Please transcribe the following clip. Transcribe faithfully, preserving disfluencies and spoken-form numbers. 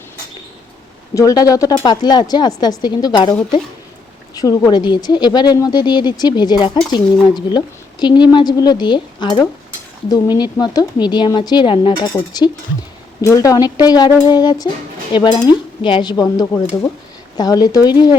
ঝোলটা যতটা পাতলা আছে আস্তে আস্তে কিন্তু গাঢ় হতে শুরু করে দিয়েছে। এবার এর মধ্যে দিয়ে দিচ্ছি ভেজে রাখা চিংড়ি মাছগুলো। চিংড়ি মাছগুলো দিয়ে আরও দু মিনিট মতো মিডিয়াম আঁচেই রান্নাটা করছি। ঝোলটা অনেকটাই গাঢ় হয়ে গেছে। এবার আমি গ্যাস বন্ধ করে দেবো। তাহলে তৈরি হয়ে।